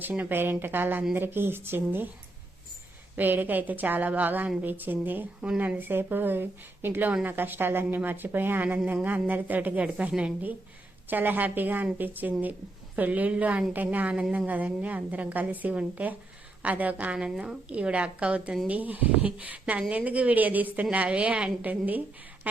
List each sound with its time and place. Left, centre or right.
0.1 s a woman's voice: right
3.2 s a woman's voice: right
11.1 s a woman's voice: right
17.2 s a woman's voice: centre